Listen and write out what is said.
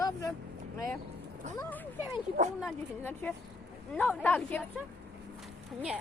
Dobrze. No 9,5 na 10, znaczy, no tak, 9. Nie.